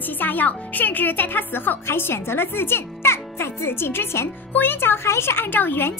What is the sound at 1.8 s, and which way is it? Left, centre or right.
Speech, left.